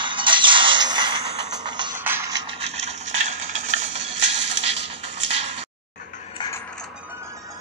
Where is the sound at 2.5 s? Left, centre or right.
Right.